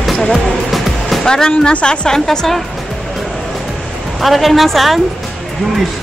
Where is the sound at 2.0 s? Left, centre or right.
Centre.